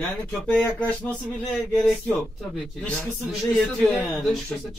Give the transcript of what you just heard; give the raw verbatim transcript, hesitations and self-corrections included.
Yani köpeğe yaklaşması bile gerek yok. Tabii ki. Yani Dışkısı bile yetiyor yani bu Dışkısı.